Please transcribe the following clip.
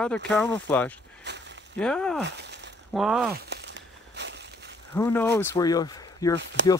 Rather camouflaged. Yeah. Wow. Who knows where you'll